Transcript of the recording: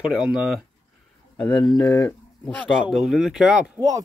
Put it on there, and then we'll start building the carb. What I've